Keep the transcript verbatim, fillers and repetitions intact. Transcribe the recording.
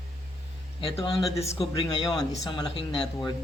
Ito ang nadiscover ngayon, isang malaking network.